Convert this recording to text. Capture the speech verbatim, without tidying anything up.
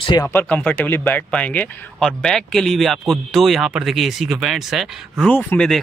से यहाँ पर कंफर्टेबली बैठ पाएंगे। और बैक के लिए भी आपको दो यहाँ पर देखिए एसी के वेंट्स है। रूफ में देख।